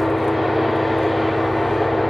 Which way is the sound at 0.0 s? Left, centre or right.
Centre.